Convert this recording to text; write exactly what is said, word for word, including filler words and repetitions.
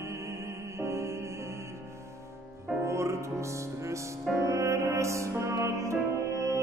Portus des Splendor.